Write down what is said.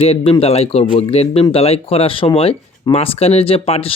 Grade beam ঢালাই করব। Grade beam ঢালাই করার সময় মাঝখানের যে পার্টিশন।